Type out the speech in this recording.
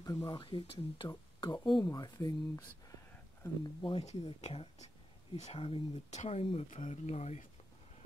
Supermarket and got all my things, and Whitey the cat is having the time of her life.